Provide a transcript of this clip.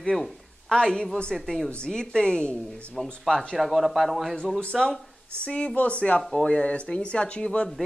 Aí você tem os itens. Vamos partir agora para uma resolução. Se você apoia esta iniciativa,